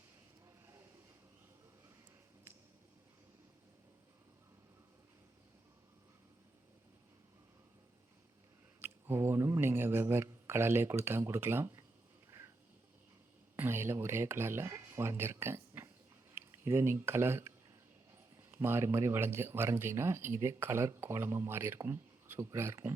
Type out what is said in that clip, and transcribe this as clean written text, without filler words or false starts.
ஒவ்வொன்றும் நீங்கள் வெவ்வேறு கலர்லேயே கொடுத்தாலும் கொடுக்கலாம். நான் எல்லாம் ஒரே கலரில் வரைஞ்சிருக்கேன். இதே நீங்கள் கலர் மாறி மாறி வரைஞ்சிங்கன்னா இதே கலர் கோலமாக மாறி இருக்கும், சூப்பராக இருக்கும்.